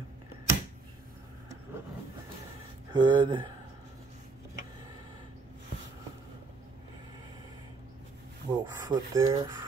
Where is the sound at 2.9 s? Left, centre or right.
Centre.